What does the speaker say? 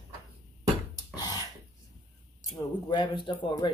Well, we grabbing stuff already.